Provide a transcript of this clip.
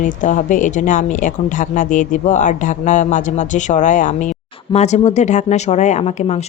নিতে হবে। এজন্য আমি এখন ঢাকনা দিয়ে দিব। আর ঢাকনা মাঝে মাঝে সরায়, আমি মাঝে মধ্যে ঢাকনা সরায় আমাকে মাংস।